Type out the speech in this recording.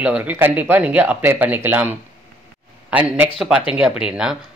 உள்ளவர்கள் கண்டிப்பாக நீங்கள் அப்ளை பண்ணிக்கலாம். அண்ட் நெக்ஸ்ட் பார்த்தீங்க அப்படின்னா,